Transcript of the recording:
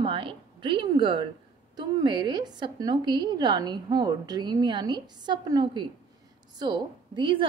My dream girl. तुम मेरे सपनों की रानी हो। ड्रीम यानी सपनों की। So these